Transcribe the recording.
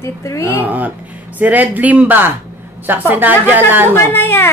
3. Oo. Si Red Limba. Saka si Nadia Alano. Nakatatlo ka na yan.